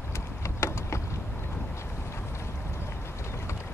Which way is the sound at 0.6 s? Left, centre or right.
Left.